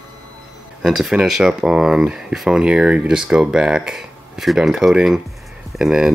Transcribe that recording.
And to finish up on your phone here, you can just go back if you're done coding, and then